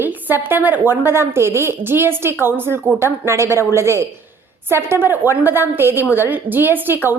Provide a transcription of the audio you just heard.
September 9ஆம் தேதி GST council கூட்டம் நடைபெறவுள்ளது. செப்டம்பர் 9ஆம் தேதி முதல் GST.